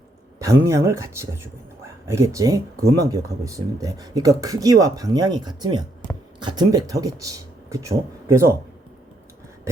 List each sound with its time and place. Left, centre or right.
0.3 s speech: centre